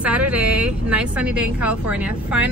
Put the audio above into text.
Saturday, nice sunny day in California.